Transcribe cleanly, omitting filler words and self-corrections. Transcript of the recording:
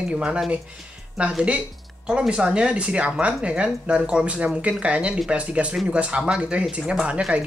Gimana nih? Nah, jadi kalau misalnya di sini aman ya kan, dan kalau misalnya mungkin kayaknya di PS3 Slim juga sama gitu ya, heatsinknya bahannya kayak